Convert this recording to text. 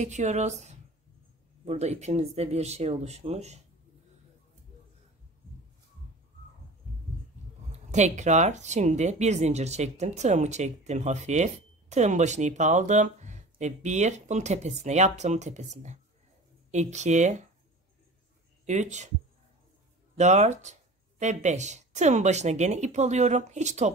Çekiyoruz. Burada ipimizde bir şey oluşmuş. Tekrar şimdi bir zincir çektim. Tığımı çektim hafif. Tığın başını ip aldım ve bir bunun tepesine, yaptığım tepesine. 2 3 4 ve 5. Tığımın başına gene ip alıyorum. Hiç top.